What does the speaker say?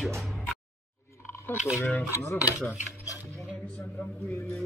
Tanto che una roba c'è. Che siamo tranquilli.